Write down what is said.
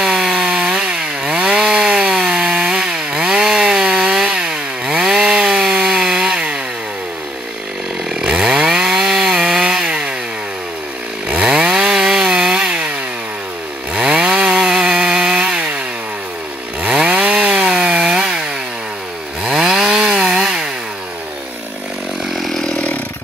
(no speech)